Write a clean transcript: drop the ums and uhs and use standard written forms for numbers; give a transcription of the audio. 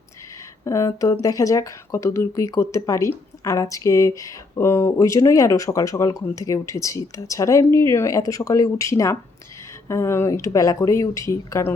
তো দেখা যাক কত দূর কী করতে পারি। আর আজকে ওই জন্যই আরও সকাল সকাল ঘুম থেকে উঠেছি, তাছাড়া এমনি এত সকালে উঠি না, একটু বেলা করেই উঠি, কারণ।